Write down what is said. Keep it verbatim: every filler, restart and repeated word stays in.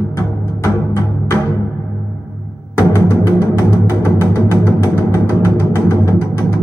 (no speech)